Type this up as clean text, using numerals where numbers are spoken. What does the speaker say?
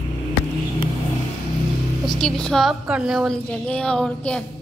उसकी पेशाब करने वाली जगह है और क्या।